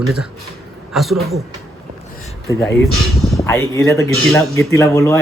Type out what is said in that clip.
जा, हसू नको. तर गाईज, आई गेल्या तर गीतीला बोलवा.